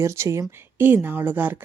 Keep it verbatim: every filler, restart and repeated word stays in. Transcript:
ഉയർച്ചയും ഈ നാളുകാർക്ക്.